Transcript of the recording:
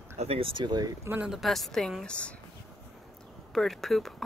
I think it's too late. One of the best things. Bird poop.